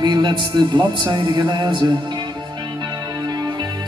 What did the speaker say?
Mien lètste bladzijde gelaeze.